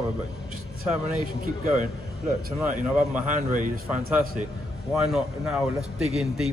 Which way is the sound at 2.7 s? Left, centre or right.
Right.